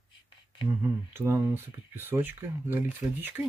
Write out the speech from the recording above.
Угу. Туда надо насыпать песочка, залить водичкой.